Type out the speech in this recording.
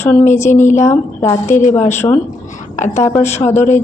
বাসন মেজে নিলাম, রাতের বাসন। আর তারপর সদরে।